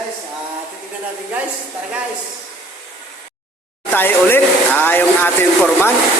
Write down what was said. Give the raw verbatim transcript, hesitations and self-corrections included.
Guys, ah, titignan natin guys. Tara guys. Tayo ulit, ah, yung ating foreman.